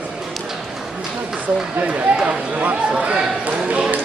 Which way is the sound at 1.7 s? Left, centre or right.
Right.